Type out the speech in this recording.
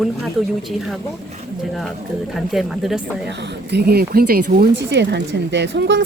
문화도 유지하고 제가 그 단체 만들었어요. 되게 굉장히 좋은 취지의 단체인데 송광.